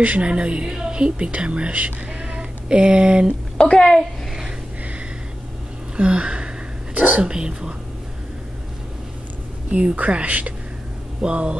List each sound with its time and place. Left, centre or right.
0.0 s speech: right
3.6 s a woman's voice: left
5.9 s a sound: right
6.9 s speech: right
7.2 s speech: right
9.7 s speech: right